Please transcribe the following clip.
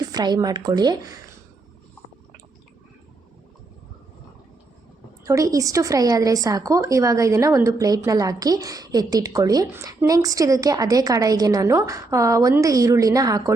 Fry ಮಾಡ್ಕೊಳ್ಳಿ. ನೋಡಿ, ಇಷ್ಟು ಫ್ರೈ ಆದರೆ ಸಾಕು. ಇವಾಗ ಇದನ್ನು ಒಂದು ಪ್ಲೇಟ್ನಲ್ಲಿ ಹಾಕಿ ಎತ್ತಿಟ್ಕೊಳ್ಳಿ. ನೆಕ್ಸ್ಟ್ ಇದಕ್ಕೆ ಅದೇ ಕಡಾಯಿಗೆ ನಾನು ಒಂದು ಈರುಳ್ಳಿನ.